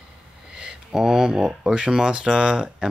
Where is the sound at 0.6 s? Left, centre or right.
Centre.